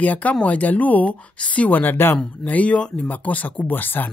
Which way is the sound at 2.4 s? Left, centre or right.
Left.